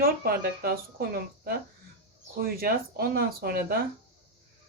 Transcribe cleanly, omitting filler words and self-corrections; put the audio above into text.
4 bardak daha su koymamızda koyacağız. Ondan sonra da